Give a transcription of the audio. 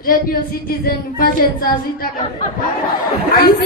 Radio Citizen Fashion saa 6 kamili. Are you